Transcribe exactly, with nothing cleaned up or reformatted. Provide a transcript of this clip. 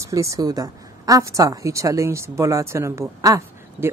Placeholder after he challenged Bola Tinubu at the.